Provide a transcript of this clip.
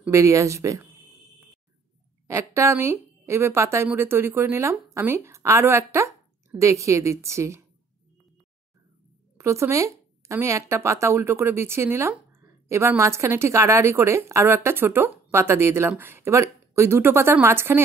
বেরিয়ে আসবে। একটা আমি এবার পাতায় মুড়ে তৈরি করে নিলাম। আমি আরও একটা দেখিয়ে দিচ্ছি। প্রথমে আমি একটা পাতা উল্টো করে বিছিয়ে নিলাম। এবার মাঝখানে ঠিক আড়াআড়ি করে আরও একটা ছোট পাতা দিয়ে দিলাম। এবার ওই দুটো পাতার মাঝখানে।